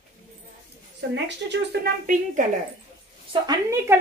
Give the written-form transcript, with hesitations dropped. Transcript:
So next చూస్తున్నాం pink colour. So అన్ని colour.